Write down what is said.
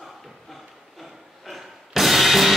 (no speech)